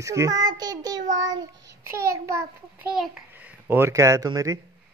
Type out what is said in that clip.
इसकी? माती दीवानी फेंक बापू फेंक। और क्या है तू मेरी?